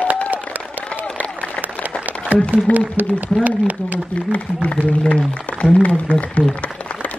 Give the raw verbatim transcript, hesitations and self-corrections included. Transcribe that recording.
Спаси Господи, с праздником вас сердечно поздравляем. Храни вас Господь.